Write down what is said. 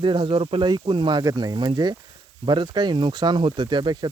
1,500 रुपयालाही कोण मागत नाही, म्हणजे बरंच काही नुकसान होतं. त्यापेक्षा.